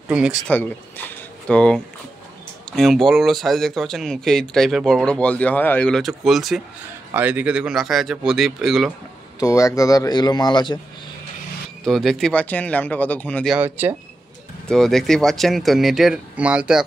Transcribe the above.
একটু মিক্স থাকবে। তো বলগুলো সাইজ দেখতে পাচ্ছেন, মুখে এই টাইপের বড় বড় বল দেওয়া হয়। আর এগুলো হচ্ছে কলসি। আর এদিকে দেখুন রাখা আছে প্রদীপ এগুলো। তো এক দাদার এগুলো মাল আছে। তো দেখতেই পাচ্ছেন ল্যাম্পটা কত ঘন দেওয়া হচ্ছে। তো দেখতেই পাচ্ছেন, তো নেটের মাল তো।